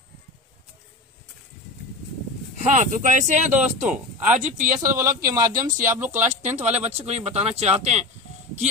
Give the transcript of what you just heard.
हाँ तो कैसे हैं दोस्तों, आज ही PSR blog के माध्यम से आप लोग क्लास 10th वाले बच्चे को ये बताना चाहते हैं कि।